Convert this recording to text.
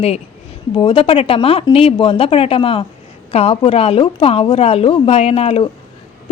బోధపడటమా నీ బొందపడటమా? కాపురాలు, పావురాలు, భయనాలు.